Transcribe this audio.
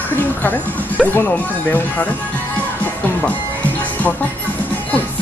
크림 카레? 이거는 엄청 매운 카레, 볶음밥, 버섯, 콘.